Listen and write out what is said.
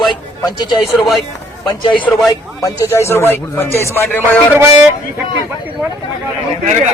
45 रुपये, 45 रुपये, 45 रुपये, 45 मांडरे. रुपये.